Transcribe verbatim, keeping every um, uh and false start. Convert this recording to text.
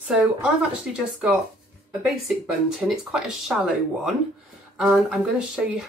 So I've actually just got a basic bundt tin. It's quite a shallow one, and I'm going to show you